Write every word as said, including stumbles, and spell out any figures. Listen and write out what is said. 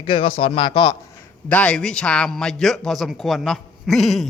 เกอร์ก็สอนมาก็ได้วิชามาเยอะพอสมควรเนาะ นี่